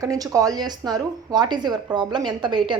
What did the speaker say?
ఎక్కడి నుంచి కాల్ చేస్తున్నారు? What is your problem? ఎంత వెయిట్?